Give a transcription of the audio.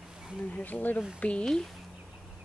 And then here's a little bee.